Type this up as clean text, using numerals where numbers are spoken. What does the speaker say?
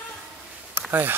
哎呀。